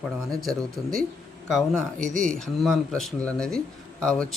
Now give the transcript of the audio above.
అనేది జరుగుతుంది. కావున ఇది హనుమాన్ ప్రశ్నలు అనేది ఆ వచ్చే.